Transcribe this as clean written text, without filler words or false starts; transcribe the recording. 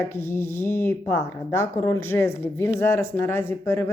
Її пара, да, король жезлів. Він зараз наразі перевернутий.